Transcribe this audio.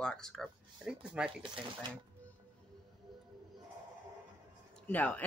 Black Scrub. I think this might be the same thing. No.